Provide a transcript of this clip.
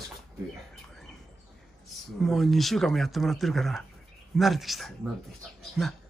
もう2週間もやってもらってるから慣れてきた。慣れてきた。な。